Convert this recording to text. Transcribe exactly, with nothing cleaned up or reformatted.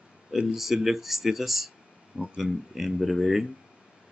ال select status ممكن in preparing.